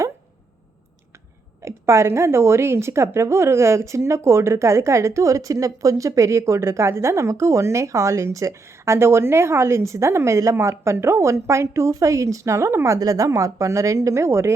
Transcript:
இப்போ பாருங்கள், அந்த 1 இன்ச்சுக்கு அப்புறம் ஒரு சின்ன கோடு இருக்குது. அதுக்கு அடுத்து ஒரு சின்ன கொஞ்சம் பெரிய கோடு இருக்குது. அதுதான் நமக்கு 1.25 இன்ச்சு. அந்த 1.25 இன்ச்சு தான் நம்ம இதில் மார்க் பண்ணுறோம். 1.25 இன்ச்னாலும் நம்ம அதில் தான் மார்க் பண்ணணும். ரெண்டுமே ஒரே